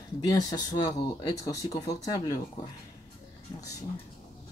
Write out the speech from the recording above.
Bien s'asseoir, être aussi confortable, quoi. Merci.